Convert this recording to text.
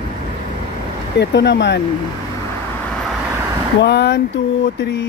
Ito naman. 1, 2, 3.